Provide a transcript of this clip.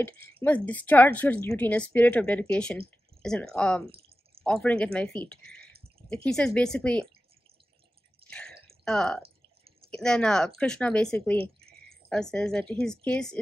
You must discharge your duty in a spirit of dedication as an offering at my feet. Like he says basically, then Krishna basically says that his case